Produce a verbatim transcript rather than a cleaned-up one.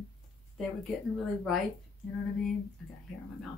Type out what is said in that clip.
They were getting really ripe, you know what I mean? I got hair in my mouth.